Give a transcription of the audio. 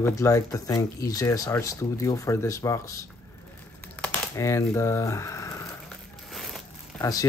Would like to thank EJS Art Studio for this box. And as you